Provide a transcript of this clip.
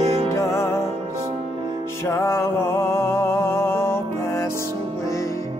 Kingdoms shall all pass away.